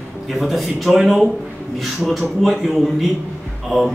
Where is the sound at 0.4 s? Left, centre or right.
Centre.